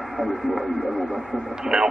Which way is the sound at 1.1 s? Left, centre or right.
Centre.